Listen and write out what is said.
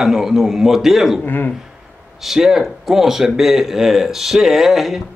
No modelo, se é cônsul, é B, CR.